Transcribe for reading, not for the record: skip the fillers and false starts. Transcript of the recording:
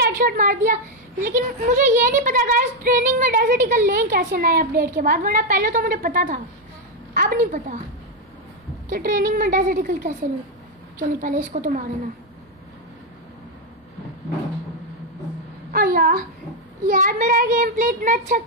Headshot मार दिया। लेकिन मुझे ये नहीं पता गाइस ट्रेनिंग में डेजर्ट ईगल लें कैसे नए अपडेट के बाद, वरना पहले तो मुझे पता था, अब नहीं पता कि ट्रेनिंग में डेजर्ट ईगल कैसे लूँ। चलिए पहले इसको तो मारे ना। यार मेरा गेम प्ले इतना अच्छा।